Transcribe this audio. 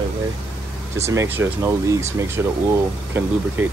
Way, just to make sure there's no leaks, make sure the oil can lubricate.